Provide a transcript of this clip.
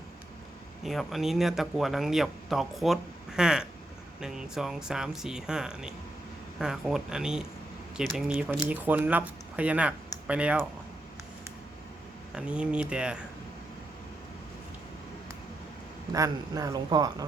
นี่ครับ อันนี้เนื้อตะกั่วหลังเรียบตอกโค้ด5 1 2 3 4 5นี่5โค้ดอันนี้เก็บอย่างดีพอดีคนรับพญานาคไปแล้ว อันนี้มีแต่ ด้านหน้าหลวงพ่อเนาะ